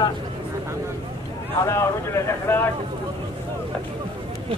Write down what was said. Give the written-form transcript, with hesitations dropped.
على رجل الإخلاق.